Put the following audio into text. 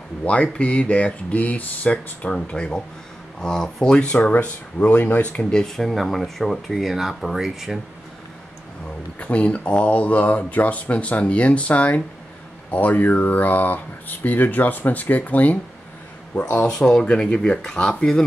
YP-D6 turntable. Fully serviced, really nice condition. I'm going to show it to you in operation. We clean all the adjustments on the inside. All your speed adjustments get clean. We're also going to give you a copy of the